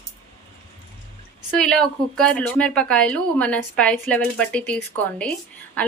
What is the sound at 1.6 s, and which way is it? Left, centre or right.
Speech, centre.